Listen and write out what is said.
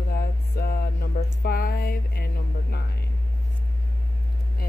That's number 5 and number 9.